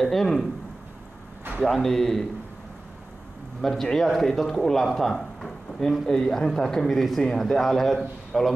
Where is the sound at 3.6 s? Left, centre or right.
Centre.